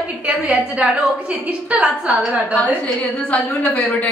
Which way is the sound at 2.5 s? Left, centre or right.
Left.